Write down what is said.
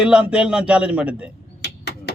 ಇಲ್ಲ ಅಂತೇಳಿ ನಾನು ಚಾಲೆಂಜ್ ಮಾಡಿದ್ದೆ.